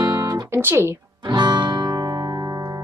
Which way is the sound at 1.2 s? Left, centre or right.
Right.